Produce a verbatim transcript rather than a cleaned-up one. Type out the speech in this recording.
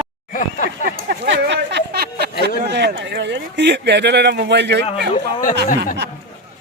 બેઠો મોબાઈલ જોઈ.